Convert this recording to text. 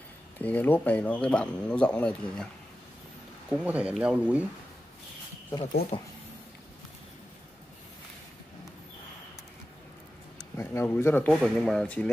Thì cái lốp này nó, cái bản nó rộng này thì cũng có thể leo núi rất là tốt rồi. Đấy, leo núi rất là tốt rồi, nhưng mà chỉ.